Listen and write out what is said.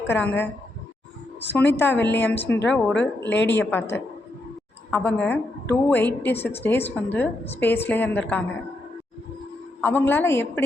இருக்கிறாங்க? சுனிதா வில்லியம்ஸ்ன்ற ஒரு லேடியை பார்த்து. அவங்க 286 டேஸ் வந்து ஸ்பேஸ்லேயே இருந்திருக்காங்க. அவங்களால எப்படி